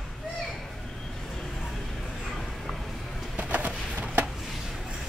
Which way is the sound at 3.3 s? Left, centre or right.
Right.